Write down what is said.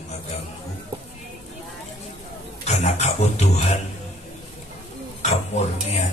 Ngaganggu karena kautuhan kamurnian.